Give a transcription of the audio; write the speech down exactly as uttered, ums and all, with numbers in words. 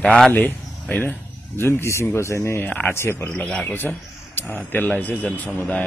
डाले हैन जुन किसिमको चाहिँ नि आक्षेपहरू लगाएको छ त्यसलाई चाहिँ जनसमुदाय।